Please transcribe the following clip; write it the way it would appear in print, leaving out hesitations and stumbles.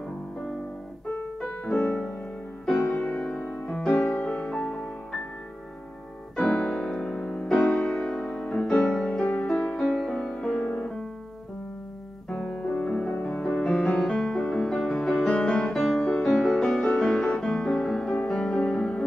(no speech)